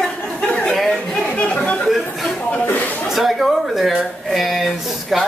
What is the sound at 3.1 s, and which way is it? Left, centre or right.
A man's voice, centre.